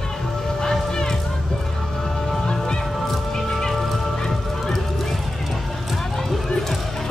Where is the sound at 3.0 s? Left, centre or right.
Centre.